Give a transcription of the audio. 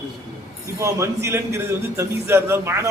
இப்போ மன்சிலன்கிறது வந்து தமீஸா இருந்தால் மானா.